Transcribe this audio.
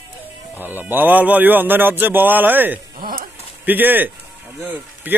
ल बवाल बवाल, यो भन्दा नि अझै बवाल है। पिके। हजुर। पिके।